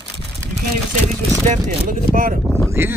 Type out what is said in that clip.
You can't even say these were stepped in. Look at the bottom. Yeah.